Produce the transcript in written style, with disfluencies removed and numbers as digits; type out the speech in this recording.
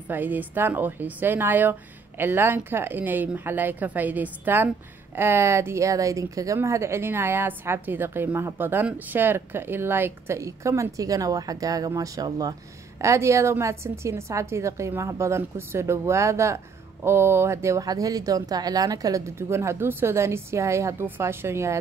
Faa'iideystaan oo xiiseynayo cilaanka inay maxalay ka faa'iideystaan. Aada iyo aada idinkaga mahad celinaya, asxaabteyda qiimaha badan. Share-ka iyo like-ta iyo commentigana waa xaggaaga, maasha Allah. Aada iyo aada umahadsantihiin, asxaabteyda qiimaha badan. Kusoo dhawaada oo hadee waxaad heli doontaa cilaano kala duduwan, hadduu Sudanese yahay, hadduu fashion yahay.